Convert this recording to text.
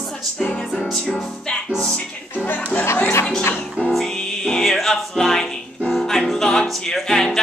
Such thing as a too fat chicken. Where's the key? Fear of flying. I'm locked here and